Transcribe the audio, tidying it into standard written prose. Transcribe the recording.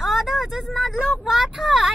Order just not look water.